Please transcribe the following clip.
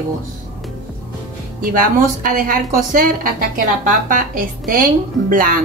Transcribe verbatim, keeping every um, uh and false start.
Y vamos a dejar cocer hasta que la papa esté blanda.